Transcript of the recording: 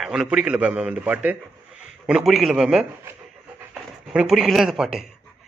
உனக்கு பிடிக்கல மேம் இந்த பாட்டு? உனக்கு பிடிக்கல மேம்? உனக்கு பிடிக்கல அந்த பாட்டு?